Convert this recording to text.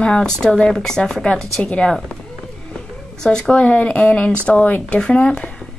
Somehow it's still there because I forgot to take it out. So let's go ahead and install a different app.